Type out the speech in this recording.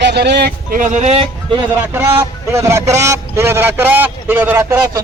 1001, 1001, 1011, 1011, 1011, 1011.